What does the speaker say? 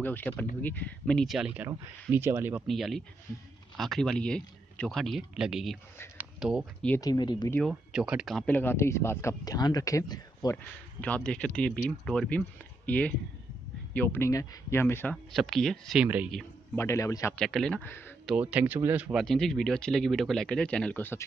गया, उसके ऊपर नहीं होगी। मैं नीचे वाली कह रहा हूँ, नीचे वाले पर अपनी वाली आखिरी वाली ये चौखट ये लगेगी। तो ये थी मेरी वीडियो, चौखट कहाँ पे लगाते हैं इस बात का ध्यान रखें। और जो आप देख सकते हैं beam, door beam, ये ओपनिंग है, ये हमेशा सबकी ये सेम रहेगी, वाटर लेवल से आप चेक कर लेना। तो thanks so much for watching this video. अच्छी लगी वीडियो को लाइक कर दे, चैनल को सब्सक्राइब।